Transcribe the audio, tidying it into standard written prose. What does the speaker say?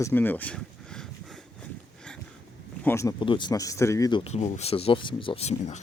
Змінилося. Можна подивитися наші старі відео, тут було все зовсім зовсім інакше.